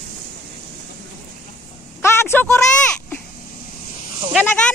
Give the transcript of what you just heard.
Kaag sukure. Gana-gana.